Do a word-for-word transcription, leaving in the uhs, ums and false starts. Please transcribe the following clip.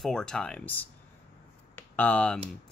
Four times. Um,